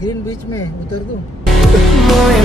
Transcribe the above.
Green बीच में उतर दूं।